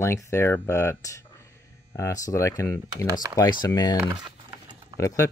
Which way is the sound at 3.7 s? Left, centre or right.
Left.